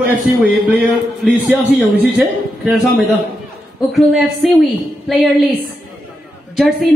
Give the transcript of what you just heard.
FC wui player list ya si yangsi che, clear sāmeida. Ukhrul FC wui player list. Jersey.